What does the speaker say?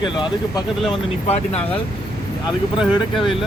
அதுக்கு பக்கத்தில் வந்து நிப்பாட்டினாங்க. அதுக்கு பிறகு எடுக்கவே இல்லை.